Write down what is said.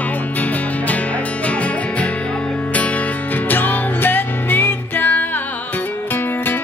Don't let me down.